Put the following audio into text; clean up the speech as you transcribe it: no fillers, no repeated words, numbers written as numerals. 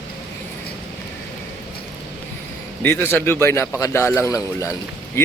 Dito sa Dubai, napakadalang ng ulan.